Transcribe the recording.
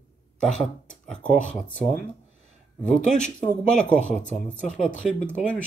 תחת הכוח רצון, והוא טוען שזה מוגבל הכוח רצון, אז צריך להתחיל בדברים.